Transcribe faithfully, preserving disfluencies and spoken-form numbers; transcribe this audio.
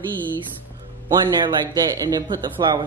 These on there like that and then put the flowers.